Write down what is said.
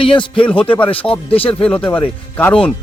intelligence fail হতে পারে, সব দেশের ফেল হতে পারে, কারণ